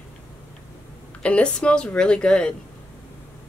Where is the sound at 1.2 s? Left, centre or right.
Centre.